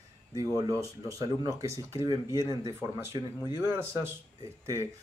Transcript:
Digo, los alumnos que se inscriben vienen de formaciones muy diversas.